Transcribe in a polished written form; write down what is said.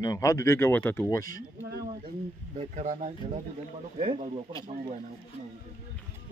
No, how do they get water to wash? Da rana da rana idan ba lokacin ba ruwa, kuna samun ruwa na kuna wanke.